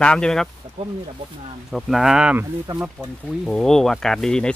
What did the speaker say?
น้ำใช่ไหมครับ แต่ผมนี่ระบบน้ำ ระบบน้ำ อันนี้สำหรับผลปุ๋ย โอ้อากาศดีใน